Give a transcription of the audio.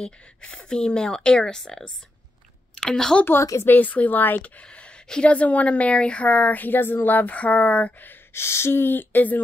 Female heiresses. And the whole book is basically like, he doesn't want to marry her, he doesn't love her, she is in